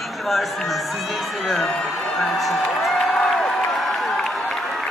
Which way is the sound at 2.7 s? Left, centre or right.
Centre.